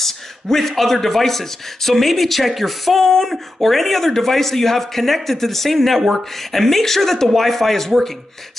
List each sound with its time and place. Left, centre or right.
0.0 s speech: centre